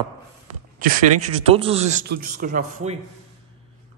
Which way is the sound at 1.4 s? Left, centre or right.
Centre.